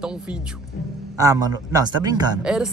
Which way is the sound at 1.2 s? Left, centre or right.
Centre.